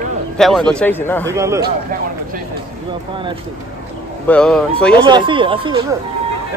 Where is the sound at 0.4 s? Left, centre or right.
Centre.